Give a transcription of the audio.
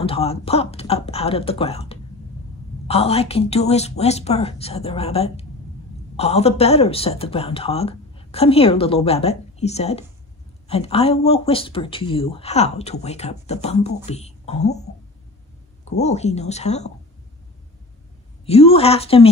Groundhog popped up out of the ground. "All I can do is whisper," said the rabbit. "All the better," said the groundhog. "Come here, little rabbit," he said, "and I will whisper to you how to wake up the bumblebee." Oh, cool, he knows how. You have to